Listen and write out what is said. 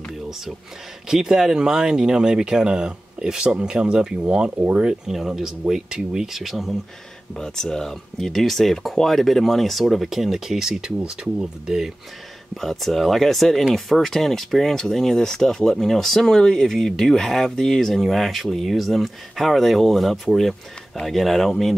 Deals. So keep that in mind. You know, maybe kind of if something comes up you want, order it. You know, don't just wait 2 weeks or something. But you do save quite a bit of money, sort of akin to KC Tool's Tool of the Day. But like I said, any first-hand experience with any of this stuff, let me know. Similarly, if you do have these and you actually use them, how are they holding up for you? Again, I don't mean